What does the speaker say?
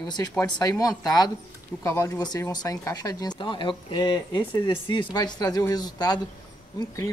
Vocês podem sair montado e o cavalo de vocês vão sair encaixadinho. Então, esse exercício vai te trazer um resultado incrível.